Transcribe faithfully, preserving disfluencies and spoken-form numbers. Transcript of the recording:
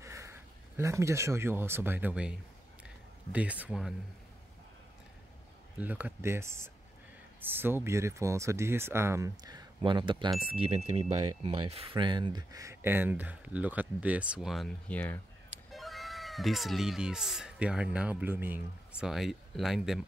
Let me just show you also, by the way, this one. Look at this. So beautiful. So this is um one of the plants given to me by my friend, and look at this one here. These lilies, they are now blooming. So I lined them